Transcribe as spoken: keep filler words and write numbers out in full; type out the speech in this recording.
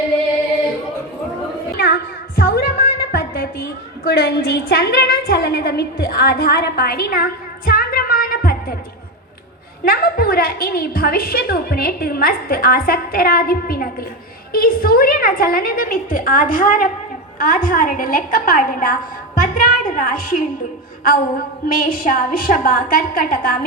ಸೌರಮಾನ ಪದ್ಧತಿ ಕುಡೊಂಜಿ ಚಂದ್ರನ ಚಲನದ ಮಿತ್ತು ಆಧಾರ ಪಾಡಿನ ಚಾಂದ್ರಮಾನ ಪದ್ಧತಿ. ನಮ ಪೂರ ಇನಿ ಭವಿಷ್ಯ ತೂಪುನೇಟ್ ಮಸ್ತ್ ಆಸಕ್ತರಾದಿಪ್ಪಿನಕುಲು. ಈ ಸೂರ್ಯನ ಚಲನದ ಮಿತ್ತು ಆಧಾರ ಆಧಾರಡ್ ಲೆಕ್ಕ ಪಾಡಿಂಡ ಪದ್ರಾಡ್ ರಾಶಿ ಉಂಡು. ಅವು ಮೇಷ, ವೃಷಭ, ಕರ್ಕಟಕ.